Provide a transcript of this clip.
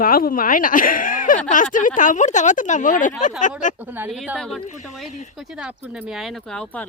బాబు మా ఆయన ఫస్ట్ మీ తమ్ముడు, తర్వాత నా మొగుడు. ఈత కొట్టుకుంటూ పోయి తీసుకొచ్చి తాపుతుండే మీ ఆయనకు ఆవు పాలు.